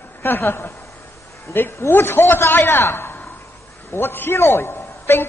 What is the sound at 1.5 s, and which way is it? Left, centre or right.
A man's voice, left.